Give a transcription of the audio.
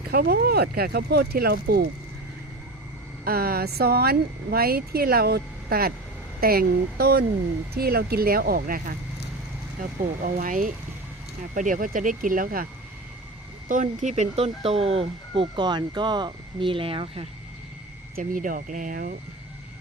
ข้าวโพดค่ะข้าวโพดที่เราปลูก ซ้อนไว้ที่เราตัดแต่งต้นที่เรากินแล้วออกนะคะ เราปลูกเอาไว้ ประเดี๋ยวก็จะได้กินแล้วค่ะ ต้นที่เป็นต้นโตปลูกก่อนก็มีแล้วค่ะ จะมีดอกแล้ว